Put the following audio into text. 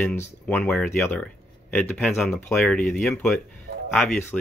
One way or the other. It depends on the polarity of the input. Obviously.